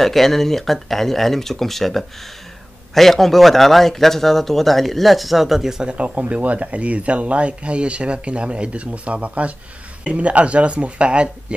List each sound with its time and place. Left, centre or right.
0.0 s speech: centre; by 11.2 s right